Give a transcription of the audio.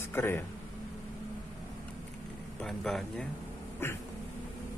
Masker ya. Bahan-bahannya.